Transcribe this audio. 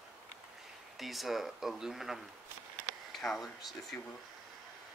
These aluminum calipers, if you will.